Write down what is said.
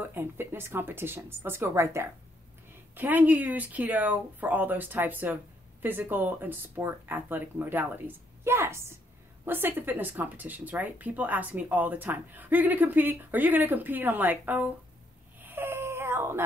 And fitness competitions. Let's go right there. Can you use keto for all those types of physical and sport athletic modalities? Yes. Let's take the fitness competitions, right? People ask me all the time, are you going to compete? Are you going to compete? And I'm like, oh, hell no.